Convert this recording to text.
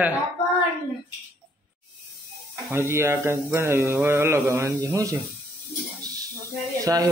હજી આ કંઈક બનાવ્યું હોય અલગ વાનગી. શું છે? શાહી.